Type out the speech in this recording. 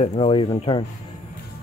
Didn't really even turn.